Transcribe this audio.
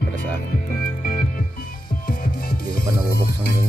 Para sa akin ito. Hindi ko pa nabubuksan.